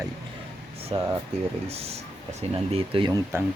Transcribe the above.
Sa terrace kasi nandito yung tangke.